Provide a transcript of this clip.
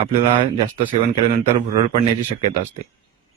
आपल्याला जास्त सेवन केल्यानंतर भुरळ पडण्याची शक्यता असते.